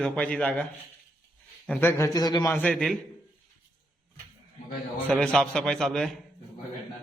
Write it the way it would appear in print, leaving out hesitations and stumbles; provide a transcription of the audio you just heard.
झोपायची जागा. नंतर घरची सगळी माणसं येतील. सर्व साफसफाई चालू आहे.